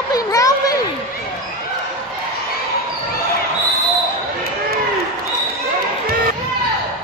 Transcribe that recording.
Help him, help him!